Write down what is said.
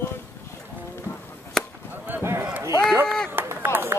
Yep.